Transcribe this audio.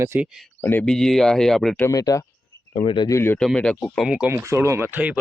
નથી. અને બીજી આ છે આપણે ટમેટા. ટમેટા જોઈ લ્યો, ટમેટા અમુક અમુક છોડવામાં થઈ.